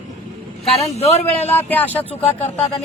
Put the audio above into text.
कारण दरवेळेला त्या अशा चुका करतात आणि.